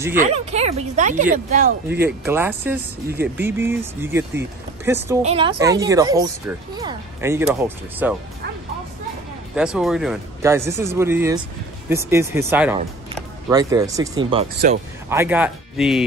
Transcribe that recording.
You get, I don't care because I get a belt. You get glasses, you get BBs, you get the pistol, and you get a holster. Yeah. And you get a holster. So I'm all set now. That's what we're doing. Guys, this is what it is. This is his sidearm right there, 16 bucks. So I got the